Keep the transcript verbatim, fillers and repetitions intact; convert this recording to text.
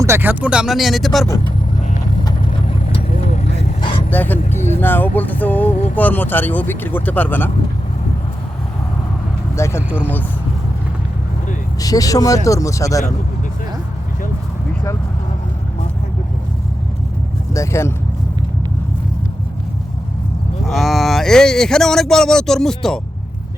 কোনটা খ্যাত কোনটা আমরা নিয়ে নিতে পারবো? দেখেন কি না, ও বলতেছে ও ও কর্মচারী, ও বিক্রি করতে পারবে না। দেখেন তরমুজ, শেষ সময়ের তরমুজ সাধারণ। বিশাল পুকুর এবং মাছ থাকবে তো। দেখেন আহ, এই এখানে অনেক বড় বড় তরমুজ তো।